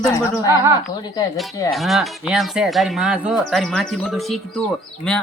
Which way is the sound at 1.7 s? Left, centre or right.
Centre.